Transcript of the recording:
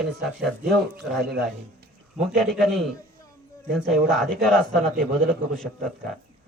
साक्षात देव राहिलेला आहे. मग त्या ठिकाणी त्यांचा एवढा अधिकार असताना ते बदल करू शकतात का?